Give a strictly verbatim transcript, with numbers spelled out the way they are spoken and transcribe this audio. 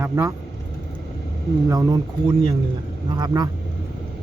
ครับเนาะ อืมเราโนนคูนอย่างนี้แหละนะครับเนาะ